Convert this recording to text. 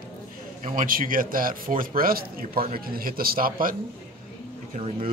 And once you get that fourth breath, your partner can hit the stop button. You can remove.